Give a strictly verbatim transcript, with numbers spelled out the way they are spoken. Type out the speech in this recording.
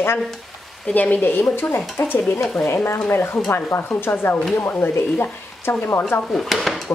Ăn. Cả nhà mình để ý một chút này, cách chế biến này của nhà em hôm nay là không hoàn toàn không cho dầu, như mọi người để ý là trong cái món rau củ của